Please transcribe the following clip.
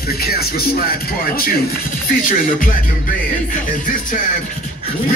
The Casper Slide Part 2, featuring the Platinum Band. And this time,